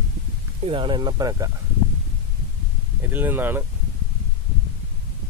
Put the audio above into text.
ഇതാണ് എണ്ണപ്പനക്ക. ഇതിൽ നിന്നാണ്.